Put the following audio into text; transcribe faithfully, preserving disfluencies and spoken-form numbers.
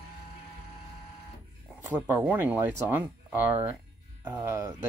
Flip our warning lights on. Our uh,